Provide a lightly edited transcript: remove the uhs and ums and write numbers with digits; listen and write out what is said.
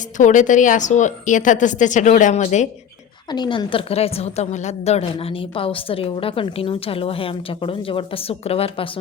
थोडे तरी आसू येतातच त्याच्या डोळ्यामध्ये. आणि नंतर करायचं होतं मला दळण आणि पाऊस तर एवढा कंटिन्यू चालू आहे आमच्याकडून जवळपास शुक्रवारपासून.